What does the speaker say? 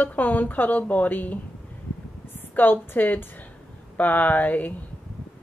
Silicone Cuddle Body, sculpted by